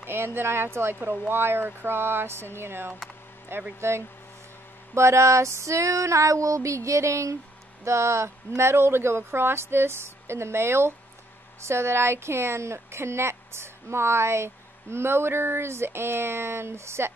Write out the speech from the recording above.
And then I have to like put a wire across and, you know, everything. But soon I will be getting the metal to go across this in the mail so that I can connect my motors and set